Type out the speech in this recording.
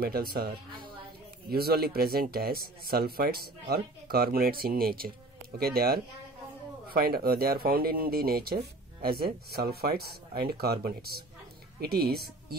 Metals are usually present as sulphides or carbonates in nature. Okay, they are found in the nature as a sulphides and carbonates. It is